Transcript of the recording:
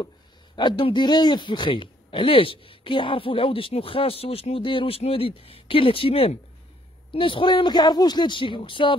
عندهم دراية في الخيل. علاش؟ كيعرفوا العود شنو خاص وشنو داير وشنو هادي، كاين الاهتمام. الناس اخرين ما كيعرفوش هذا الشيء.